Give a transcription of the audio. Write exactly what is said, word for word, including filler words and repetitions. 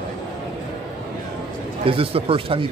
Is this the first time you've